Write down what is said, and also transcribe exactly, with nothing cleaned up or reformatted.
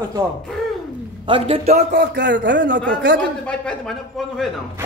Pessoal. Aqui dentro tem uma cocada, tá vendo? Uma cocada. Não, não vai perto demais, não pode não ver não.